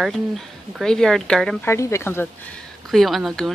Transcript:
Graveyard Garden Party that comes with Cleo and Lagoona.